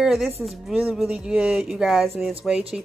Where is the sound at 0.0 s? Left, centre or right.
Centre.